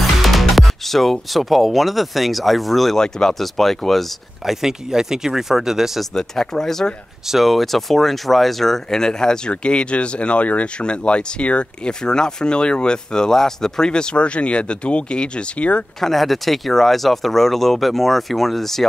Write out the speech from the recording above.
So Paul, one of the things I really liked about this bike was, I think you referred to this as the TechRiser. Yeah. So it's a 4-inch riser and it has your gauges and all your instrument lights here. If you're not familiar with the previous version, you had the dual gauges here. Kind of had to take your eyes off the road a little bit more if you wanted to see